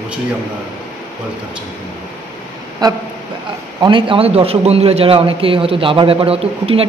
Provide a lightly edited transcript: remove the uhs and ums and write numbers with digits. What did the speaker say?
বছরই আমরা world cup champion হব। অনেক আমাদের দর্শক বন্ধুরা যারা অনেকে হয়তো দাবার ব্যাপারে অত খুঁটিনাটি।